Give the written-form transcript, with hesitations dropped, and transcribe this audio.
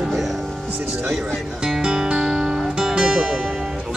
Yeah, it's Telluride, huh?